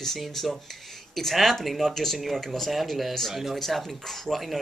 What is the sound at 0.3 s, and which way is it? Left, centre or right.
Speech, centre.